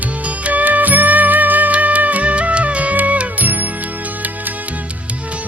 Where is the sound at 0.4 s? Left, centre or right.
Right.